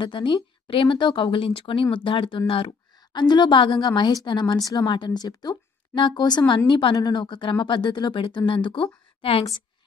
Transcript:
ప్రేమతో కౌగిలించుకొని ముద్దాడుతున్నారు. అందులో భాగంగా మహేష్ తన మనసులో మాటను చెప్తూ, నా కోసం అన్ని పనులను ఒక క్రమ పద్ధతిలో పెడుతున్నందుకు thanks.